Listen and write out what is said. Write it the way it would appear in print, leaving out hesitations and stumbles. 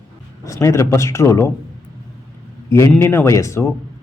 ಸ್ನೇಹಿತರೆ, first rule, ಹೆಣ್ಣಿನ ವಯಸ್ಸು.